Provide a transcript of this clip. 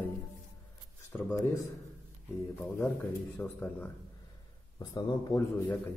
И штроборез, и болгарка, и все остальное. В основном пользую я, конечно,